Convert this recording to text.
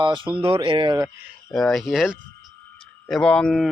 সুন্দর হেলথ এবং।